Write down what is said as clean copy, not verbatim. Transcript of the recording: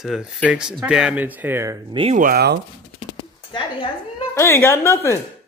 To fix damaged hair. Meanwhile, Daddy has nothing. I ain't got nothing.